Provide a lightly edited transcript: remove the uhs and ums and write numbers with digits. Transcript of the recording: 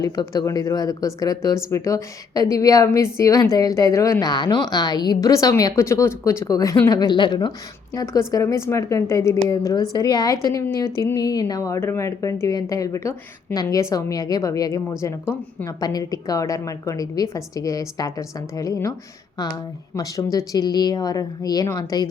Lollipop ತೊಗೊಂಡಿದ್ರು, ಅದಕ್ಕೋಸ್ಕರ ತೋರಿಸ್ಬಿಟ್ಟು "Divya, miss you" ಅಂತ ಹೇಳ್ತಾಯಿದ್ರು. ನಾನು ಇಬ್ಬರು ಸೌಮ್ಯ ಕುಚುಕು ಕುಚುಕುಗಳು ನಾವೆಲ್ಲರೂ, ಅದಕ್ಕೋಸ್ಕರ ಮಿಸ್ ಮಾಡ್ಕೊತಾ ಇದ್ದೀನಿ ಅಂದರು. ಸರಿ ಆಯಿತು, ನೀವು ತಿನ್ನಿ, ನಾವು ಆರ್ಡ್ರ್ ಮಾಡ್ಕೊತೀವಿ ಅಂತ ಹೇಳಿಬಿಟ್ಟು ನನಗೆ, ಸೌಮ್ಯಾಗೆ, ಭವ್ಯಾಗೆ ಮೂರು ಜನಕ್ಕೂ ಪನ್ನೀರ್ ಟಿಕ್ಕಾ ಆರ್ಡರ್ ಮಾಡ್ಕೊಂಡಿದ್ವಿ ಫಸ್ಟಿಗೆ ಸ್ಟಾರ್ಟರ್ಸ್ ಅಂತ ಹೇಳಿ. ಇನ್ನು ಮಶ್ರೂಮ್ದು ಚಿಲ್ಲಿ ಆರ್ ಏನು ಅಂತ ಇದು.